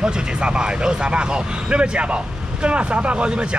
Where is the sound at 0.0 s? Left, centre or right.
Right.